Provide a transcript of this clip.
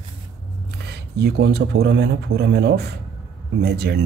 ये कौन सा फोरामेन है? Foramen of Magendie.